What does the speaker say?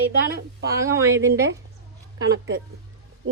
ഇതാണ് പാകമായതിന്റെ കണക്ക്.